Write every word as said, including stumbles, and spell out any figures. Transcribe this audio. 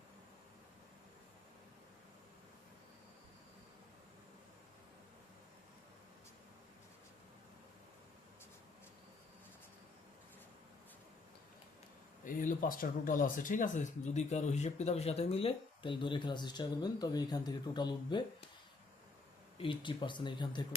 এই হলো পাঁচটা টোটাল আছে, ঠিক আছে। যদি কারো হিসেব কিতাবের সাথে মিলে তাহলে ধরে খেলার চেষ্টা করবেন, তবে এখান থেকে টোটাল উঠবে এইটটি পার্সেন্ট এখান থেকে।